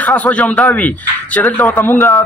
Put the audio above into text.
خاص وجه هم دا وي چې دلته ورته مونږ.